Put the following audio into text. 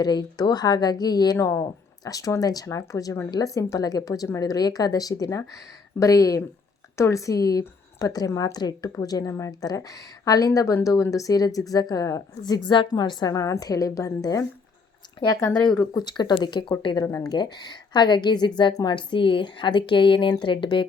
ಇತ್ತು. ಹಾಗಾಗಿ ಏನೋ ಅಷ್ಟೊಂದೇನು ಚೆನ್ನಾಗಿ ಪೂಜೆ ಮಾಡಿಲ್ಲ, ಸಿಂಪಲಾಗೆ ಪೂಜೆ ಮಾಡಿದರು. ಏಕಾದಶಿ ದಿನ ಬರೀ ತುಳಸಿ ಪತ್ರೆ ಮಾತ್ರ ಇಟ್ಟು ಪೂಜೆನ ಮಾಡ್ತಾರೆ. ಅಲ್ಲಿಂದ ಬಂದು ಒಂದು ಸೀರೆ ಜಿಗ್ಜಾಗ್ ಮಾಡಿಸೋಣ ಅಂತ ಹೇಳಿ ಬಂದೆ. ಯಾಕಂದರೆ ಇವರು ಕುಚ್ಚು ಕಟ್ಟೋದಕ್ಕೆ ಕೊಟ್ಟಿದ್ದರು ನನಗೆ. ಹಾಗಾಗಿ ಜಿಗ್ಜಾಗ್ ಮಾಡಿಸಿ ಅದಕ್ಕೆ ಏನೇನು ಥ್ರೆಡ್ ಬೇಕು.